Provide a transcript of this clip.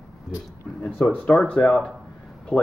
And so it starts out.